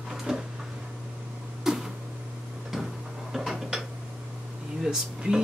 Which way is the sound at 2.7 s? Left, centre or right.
Centre.